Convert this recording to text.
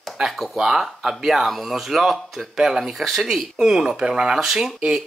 Ecco qua, abbiamo uno slot per la micro SD, uno per una nano SIM e